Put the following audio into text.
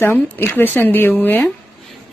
सम equation दिए हुए हैं।